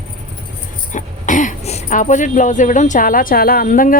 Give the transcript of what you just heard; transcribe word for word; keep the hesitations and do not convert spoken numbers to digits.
Opposite blouse ఇవ్వడం చాలా చాలా అందంగా.